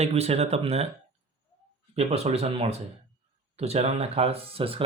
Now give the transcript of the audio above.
એક વિષયના તમને પેપર સોલ્યુશન મળશે, તો ચેનલને ખાસ સબસ્ક્રાઈબ.